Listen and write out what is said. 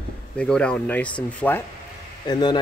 They go down nice and flat. And then